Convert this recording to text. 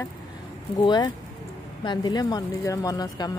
ଗୁଆ ବାନ୍ଧିଲେ ନିଜର ମନସ୍କାମନା।